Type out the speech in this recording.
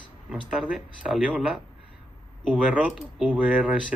Más tarde salió la V-Rod VR.